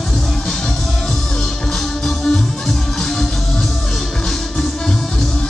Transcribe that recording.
(no speech)